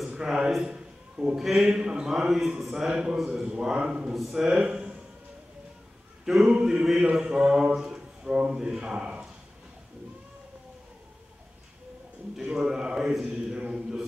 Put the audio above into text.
Christ, who came among his disciples as one who served, do the will of God from the heart. Umdikoni awenzi nje njengomuntu.